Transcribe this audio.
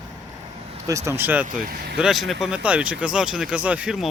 Хтось там ще той. До речі, не пам'ятаю, чи казав, чи не казав, фірма.